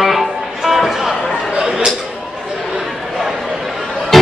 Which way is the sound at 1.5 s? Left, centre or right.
Right.